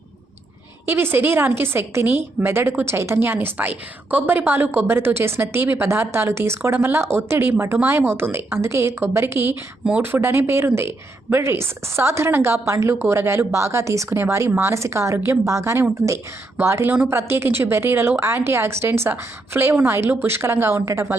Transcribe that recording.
ఇవి శరీరానికి శక్తిని, మెదడుకు చైతన్యాన్ని ఇస్తాయి. కొబ్బరి పాలు, కొబ్బరితో చేసిన తీపి పదార్థాలు తీసుకోవడం వల్ల ఒత్తిడి మటుమాయమవుతుంది. అందుకే కొబ్బరికి మూడ్ ఫుడ్ అనే పేరుంది. బెర్రీస్. సాధారణంగా పండ్లు, కూరగాయలు బాగా తీసుకునే వారి మానసిక ఆరోగ్యం బాగానే ఉంటుంది. వాటిలోనూ ప్రత్యేకించి బెర్రీలలో యాంటీ ఆక్సిడెంట్స్, ఫ్లేవనాయిడ్లు పుష్కలంగా ఉండటం వల్ల.